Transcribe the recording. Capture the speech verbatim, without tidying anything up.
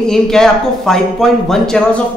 M क्या है, आपको five point one channels of